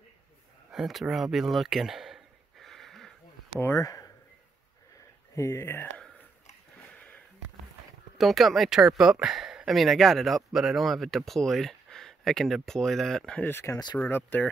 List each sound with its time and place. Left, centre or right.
0.7 s a sound: centre
3.5 s speech: left
3.8 s speech: left
5.3 s speech: left
7.0 s a sound: centre
8.2 s speech: centre
13.4 s speech: left
13.9 s speech: centre